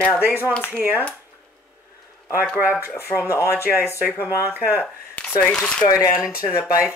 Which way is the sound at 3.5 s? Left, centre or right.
Right.